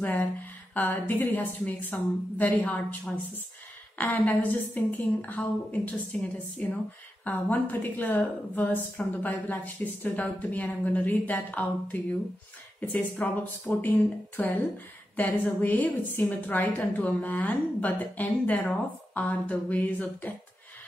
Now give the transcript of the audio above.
Where Digory has to make some very hard choices. And I was just thinking how interesting it is, you know. One particular verse from the Bible actually stood out to me, and I'm going to read that out to you. It says, Proverbs 14:12, there is a way which seemeth right unto a man, but the end thereof are the ways of death.